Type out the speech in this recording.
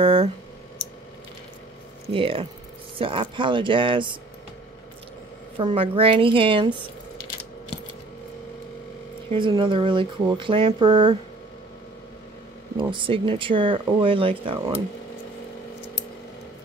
Yeah, so I apologize for my granny hands. Here's another really cool clamper. Little signature. Oh, I like that one.